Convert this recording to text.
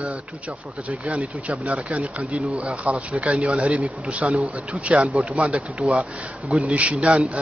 تورکیا، فڕۆکە جەنگیەکانی تورکیا بنارەکانی قەندیل و خاڵە سنوورەکانی نێوان هەرێمی کوردستان و تورکیان بۆردومان دەکردووە، گوندنشینان.